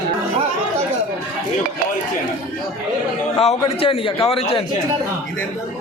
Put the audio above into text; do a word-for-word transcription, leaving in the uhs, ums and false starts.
ఆ, ఒకటి ఇచ్చేయండి ఇక కవర్ ఇచ్చేయండి.